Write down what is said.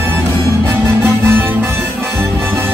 (no speech)